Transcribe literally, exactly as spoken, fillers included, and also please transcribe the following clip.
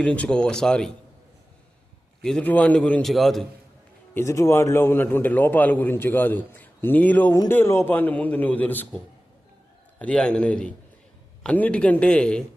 పరిశీలించుకో ఒకసారి. ఎదుటివాడిని గురించి కాదు, ఎదుటివాడిలో ఉన్నటువంటి లోపాల గురించి కాదు, నీలో ఉండే లోపాన్ని ముందు నువ్వు తెలుసుకో. అది ఆయన అనేది. అన్నిటికంటే.